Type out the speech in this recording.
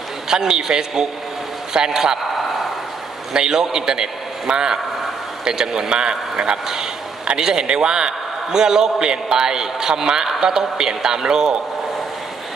ท่านมี Facebook แฟนคลับ ในโลกอินเทอร์เน็ตมากเป็นจำนวนมากนะครับ อันนี้จะเห็นได้ว่าเมื่อโลกเปลี่ยนไปธรรมะก็ต้องเปลี่ยนตามโลก